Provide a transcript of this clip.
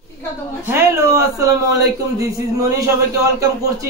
Hello, আসসালামু আলাইকুম, this is মনি, সবাইকে welcome করছি।